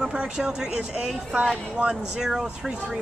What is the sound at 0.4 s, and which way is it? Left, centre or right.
Speech, centre.